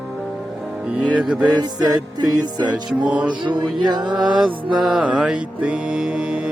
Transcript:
Їх 10 тисяч можу я знайти.